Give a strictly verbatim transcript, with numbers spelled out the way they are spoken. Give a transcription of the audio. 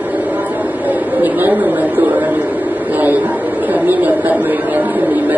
Dengan membantu orang lain, kami dapat meringankan beban.